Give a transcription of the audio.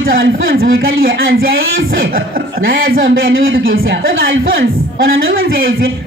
Alphonse wĩkalie anzyaĩĩsye. Na ezombea nĩwĩthukĩĩsya. Ũka Alphonse, ona noiwe nzyaĩĩsye.